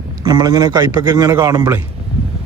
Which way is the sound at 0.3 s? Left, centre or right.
Centre.